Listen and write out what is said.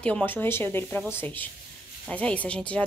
Eu mostro o recheio dele pra vocês. Mas é isso, a gente já